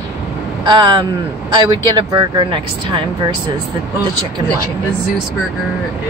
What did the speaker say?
I would get a burger next time versus the chicken one. The Zeus burger.